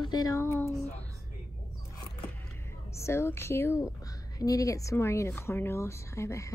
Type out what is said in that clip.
It all. So cute. I need to get some more unicornos. I haven't had.